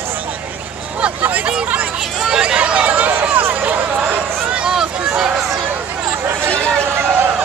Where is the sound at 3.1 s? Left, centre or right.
Right.